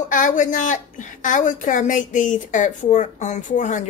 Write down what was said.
I would make these at 400.